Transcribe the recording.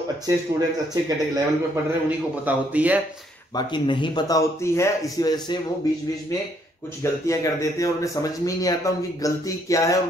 अच्छे स्टूडेंट्स अच्छे category level पे पढ़ रहे हैं उन्हीं को पता होती है, बाकी नहीं पता होती है। इसी वजह से वो बीच बीच में कुछ गलतियां कर देते हैं और उन्हें समझ में ही नहीं आता उनकी गलती क्या है।